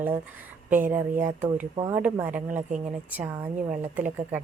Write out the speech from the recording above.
പേരറിയാത്ത ഒരുപാട് മരങ്ങളൊക്കെ ഇങ്ങനെ ചാഞ്ഞ് വെള്ളത്തിലൊക്കെ.